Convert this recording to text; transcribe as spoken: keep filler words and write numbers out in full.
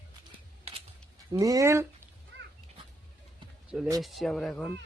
নীল, চলে এসেছি আমরা এখন।